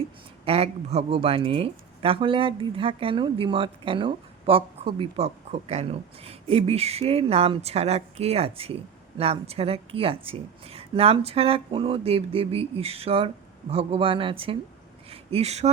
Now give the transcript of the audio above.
এক ভগবানে, তাহলে আর দ্বিধা কেন, দ্বিমত কেন, পক্ষ বিপক্ষ কেন? এ বিশ্বে নাম ছাড়া কে আছে? নাম ছাড়া কি আছে? নাম ছাড়া কোনো দেবদেবী, ঈশ্বর, ভগবান আছেন? ঈশ্বর।